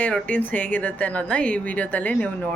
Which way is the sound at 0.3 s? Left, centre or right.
Left.